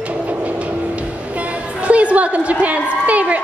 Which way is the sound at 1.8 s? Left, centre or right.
Right.